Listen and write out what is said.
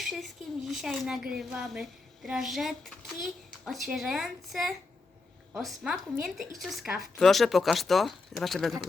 Wszystkim dzisiaj nagrywamy drażetki odświeżające o smaku mięty i truskawki. Proszę, pokaż to. Zobaczymy.